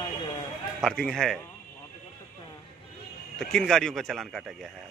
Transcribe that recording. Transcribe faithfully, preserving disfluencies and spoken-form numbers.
Parking है। वहाँ पे कर सकते हैं। तो किन गाड़ियों का चालान काटा गया है?